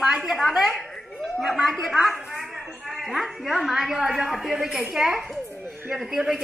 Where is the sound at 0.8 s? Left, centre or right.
Centre.